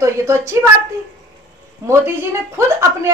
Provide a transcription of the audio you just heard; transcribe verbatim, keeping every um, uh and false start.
तो ये तो अच्छी बात थी। मोदी जी ने खुद अपने।